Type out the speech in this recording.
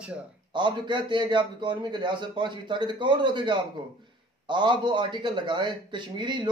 आप जो कहते हैं कि आप इकोनॉमी के लिहाज से पांचवी ताकत, कौन रोकेगा आपको? आप वो आर्टिकल लगाएं, कश्मीरी।